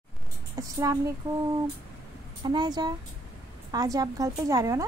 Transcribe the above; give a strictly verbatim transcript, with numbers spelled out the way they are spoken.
अस्सलाम वालेकुम अनायजा, आज आप घर पे जा रहे हो ना?